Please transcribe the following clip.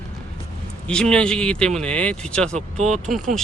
20년식이기 때문에 뒷좌석도 통풍.